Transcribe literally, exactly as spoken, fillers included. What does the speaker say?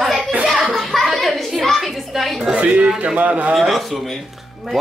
هذا الشيء الوحيد style. وفي كمان هاي معصومة.